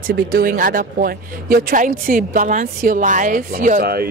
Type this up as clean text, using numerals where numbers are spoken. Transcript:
To be doing at that point. You're trying to balance your life.